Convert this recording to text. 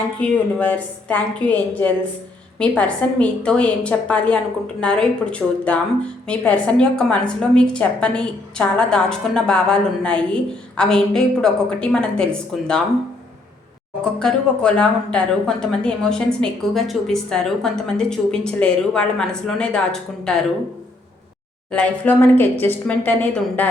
Thank you universe, thank you angels. Me person మీతో ఏం చెప్పాలి అనుకుంటున్నారో ఇప్పుడు చూద్దాం. మీ పర్సన్ యొక్క మనసులో మీకు చెప్పని చాలా దాచుకున్న భావాలు ఉన్నాయి. అవేంటో ఇప్పుడు ఒక్కొక్కటి మనం తెలుసుకుందాం. ఒక్కొక్కరు ఒక్కోలా ఉంటారు. కొంతమంది ఎమోషన్స్ని ఎక్కువగా చూపిస్తారు, కొంతమంది చూపించలేరు, వాళ్ళ మనసులోనే దాచుకుంటారు. లైఫ్లో మనకి అడ్జస్ట్మెంట్ అనేది ఉండాలి.